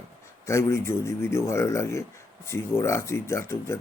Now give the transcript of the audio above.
তাই বলি, যদি ভিডিও ভালো লাগে সিংহ রাশির জাতক।